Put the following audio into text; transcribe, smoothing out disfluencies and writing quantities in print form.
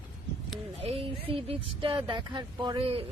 এই সি বিচটা দেখার পরে।